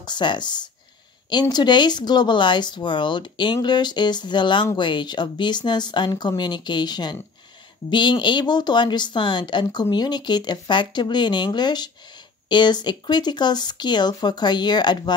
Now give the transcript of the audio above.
Success. In today's globalized world, English is the language of business and communication. Being able to understand and communicate effectively in English is a critical skill for career advancement.